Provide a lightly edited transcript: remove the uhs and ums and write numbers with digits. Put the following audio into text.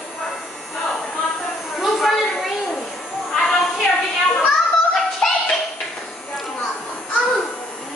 No, Move front of the ring. I don't care. Get out. I'm gonna kick it. Oh.